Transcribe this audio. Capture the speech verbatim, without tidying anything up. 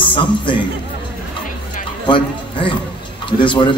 Something. But hey, it is what it